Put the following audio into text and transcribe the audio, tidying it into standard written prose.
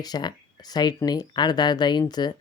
साईडने अर्धा अर्धा इंच.